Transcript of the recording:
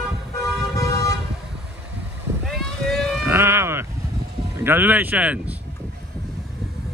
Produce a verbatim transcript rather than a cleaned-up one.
Thank you. Ah, congratulations.